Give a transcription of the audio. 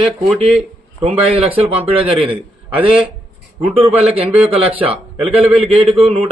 1,95,00,000 పంపించడం జరిగినది. అదే గుంటూరు పల్లెకి 81 లక్ష, ఎలకలపల్లి గేటుకు